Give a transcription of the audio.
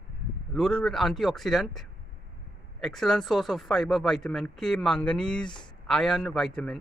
Loaded with antioxidant, excellent source of fiber, vitamin K, manganese, iron, vitamin